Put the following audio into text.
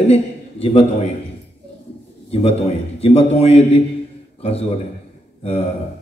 ནི་སྦྱིན་པ་གཏོང་ཡས་དེ། སྦྱིན་པ་གཏོང་ཡས་དེ། སྦྱིན་པ་གཏོང་ཡས་དེ་ག་རེ་ཟེར་བ་རེད།